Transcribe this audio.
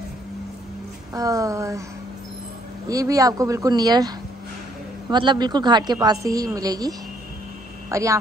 और ये भी आपको बिल्कुल नियर, मतलब बिल्कुल घाट के पास ही मिलेगी। और यहाँ।